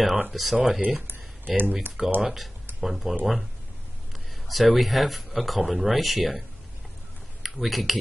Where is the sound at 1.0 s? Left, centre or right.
Right.